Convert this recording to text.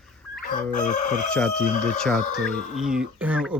курчат і індичат, і